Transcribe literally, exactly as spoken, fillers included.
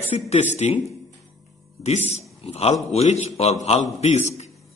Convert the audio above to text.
Acid testing, this valve wedge or valve disc.